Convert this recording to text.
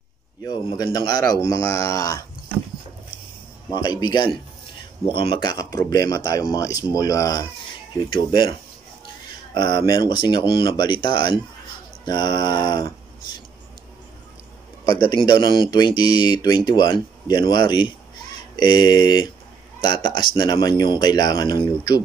Yo, magandang araw mga kaibigan. Mukhang magkakaproblema tayong mga small YouTuber. Meron kasing akong nabalitaan na pagdating daw ng 2021 January, eh tataas na naman yung kailangan ng YouTube.